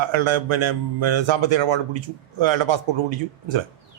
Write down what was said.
അയാളുടെ പിന്നെ സാമ്പത്തിക ഇടപാട് പിടിച്ചു, അയാളുടെ പാസ്പോർട്ട് പിടിച്ചു, മനസ്സിലായി.